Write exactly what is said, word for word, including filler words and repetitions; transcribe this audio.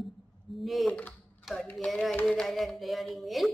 name. Sorry, here I will enter your email.